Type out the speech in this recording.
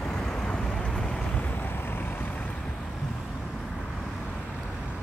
(no speech)